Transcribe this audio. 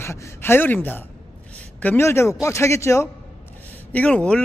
화요일입니다. 금요일 되면 꽉 차겠죠? 이건